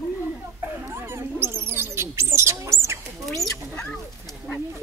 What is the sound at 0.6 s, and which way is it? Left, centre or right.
Speech, right.